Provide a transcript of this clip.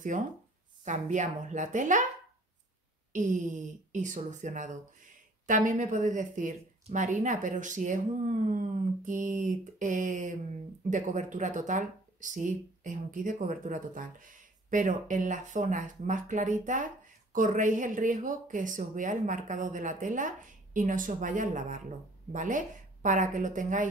Cambiamos la tela y solucionado. También me podéis decir, Marina, pero si es un kit de cobertura total. Sí, es un kit de cobertura total, pero en las zonas más claritas corréis el riesgo que se os vea el marcado de la tela y no se os vaya a lavarlo, ¿vale? Para que lo tengáis.